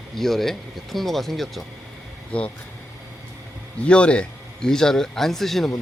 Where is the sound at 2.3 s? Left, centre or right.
Centre.